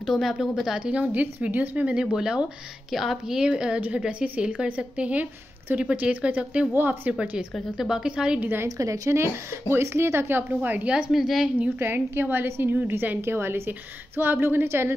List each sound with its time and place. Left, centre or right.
0.0 s speech: centre
1.0 s a woman's voice: right
2.1 s a woman's voice: centre
3.4 s a woman's voice: centre
6.7 s a woman's voice: right
7.1 s a woman's voice: centre
8.4 s a woman's voice: right
8.6 s speech: right
9.2 s a woman's voice: right
11.1 s speech: centre
11.8 s a woman's voice: right